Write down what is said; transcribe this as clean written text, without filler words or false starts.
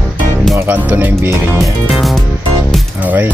Yung mga kanto na yung bearing niya. Okay.